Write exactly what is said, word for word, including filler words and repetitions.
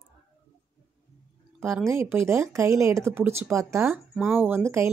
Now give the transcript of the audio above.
பாருங்கள், இப்போ இதை கையில் எடுத்து பிடிச்சி பார்த்தா மாவு வந்து கையில்.